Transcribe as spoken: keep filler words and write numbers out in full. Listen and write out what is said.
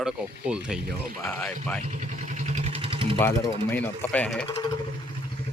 તડકો ફૂલ થઈ ગયો ભાઈ ભાઈ. ભાદરવો મહિનો તપે હે.